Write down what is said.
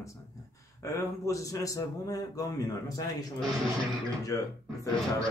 مثلا position سوم گام مینور. مثلا اگه شما داشته باشین اینجا fret اول.